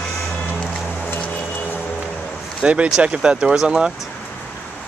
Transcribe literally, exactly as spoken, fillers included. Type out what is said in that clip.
Did anybody check if that door's unlocked?